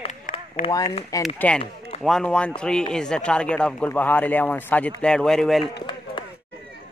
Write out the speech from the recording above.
1 and 10. 1-1-3 is the target of Gulbahar 11. Sajid played very well.